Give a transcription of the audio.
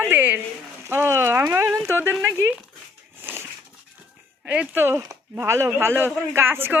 আমাদের। ও, আমি ভাবলাম তোদের নাকি। এই তো ভালো ভালো কাজ।